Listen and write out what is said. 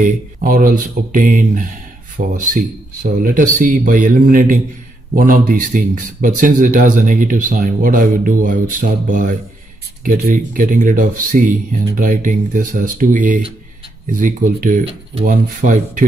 or else obtain for C. So let us see by eliminating one of these things. But since it has a negative sign, what I would do, I would start by getting rid of C and writing this as 2a is equal to 152.